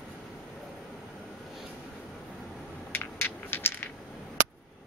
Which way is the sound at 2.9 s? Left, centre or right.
Left.